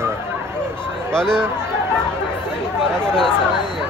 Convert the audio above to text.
بله.